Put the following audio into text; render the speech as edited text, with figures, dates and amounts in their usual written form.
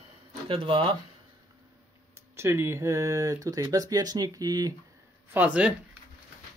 Te dwa, czyli tutaj bezpiecznik i fazy.